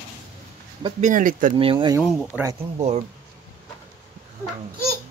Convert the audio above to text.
Ba't binaliktad mo yung writing board?